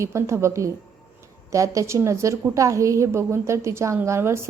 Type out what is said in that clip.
पण थबकली. त्यात त्याची नजर कुठं आहे हे बघून तर तिच्या अंगावर.